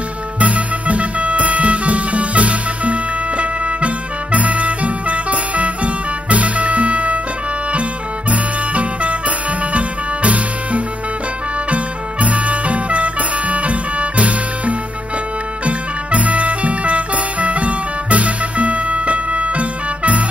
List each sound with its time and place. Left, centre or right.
0.3 s music: right
8.3 s music: right
12.2 s music: right
16.1 s music: right